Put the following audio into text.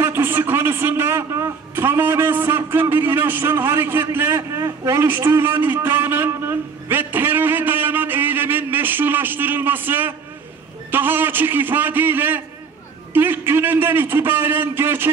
Statüsü konusunda tamamen sapkın bir inançtan hareketle oluşturulan iddianın ve teröre dayanan eylemin meşrulaştırılması, daha açık ifadeyle ilk gününden itibaren gerçek.